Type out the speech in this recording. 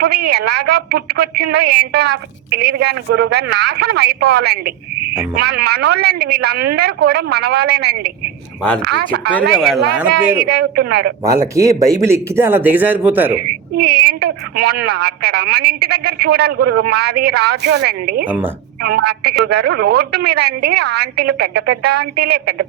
ఎలాగా పుట్టుకొచ్చిందో ఏంటో నాకు తెలియదు కానీ గురువుగారు నాశనం అయిపోవాలండి. మనోళ్ళండి వీళ్ళందరూ కూడా మనవాళ్ళేనండి. వాళ్ళు చెప్పారుగా వాళ్ళ నాన్న పేరు. ఇదవుతున్నారు. వాళ్ళకి బైబిల్ ఎక్కితే అలా దిగజారిపోతారు. ఏంటో మొన్న అక్కడ మన ఇంటి దగ్గర చూడాలి గురువు, మాది రాజోలండి. అమ్మా. మా అత్తయ్య గారు రోడ్డు మీద అండి, ఆంటీలు పెద్ద పెద్ద ఆంటీలే, పెద్ద.